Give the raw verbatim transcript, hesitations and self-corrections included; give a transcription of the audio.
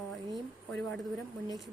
ഇനിയും ഒരുപാട് ദൂരം മുന്നേക്ക്.